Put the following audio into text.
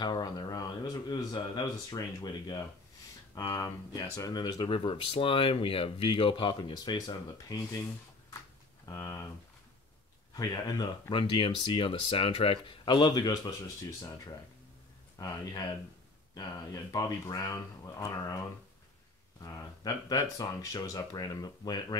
Power on their own. That was a strange way to go. Yeah. So and then there's the River of Slime. We have Vigo popping his face out of the painting. Oh yeah, and the Run DMC on the soundtrack. I love the Ghostbusters 2 soundtrack. You had Bobby Brown On Our Own. That song shows up randomly.